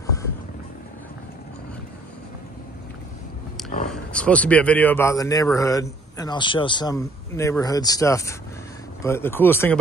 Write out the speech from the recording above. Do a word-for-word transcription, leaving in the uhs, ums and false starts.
It's supposed to be a video about the neighborhood, and I'll show some neighborhood stuff. But the coolest thing about